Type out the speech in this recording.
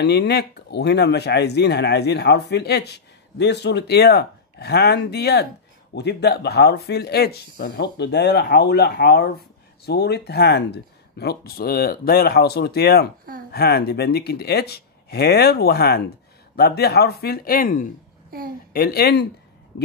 Neck، وهنا مش عايزين، إحنا عايزين حرف ال H. دي صورة إيه؟ Hand يد، وتبدأ بحرف ال H، فنحط دايرة حول حرف صورة hand، نحط دايرة حول صورة إيه؟ Hand. يبقى neck H، hair و hand. طب دي حرف ال N. ال N.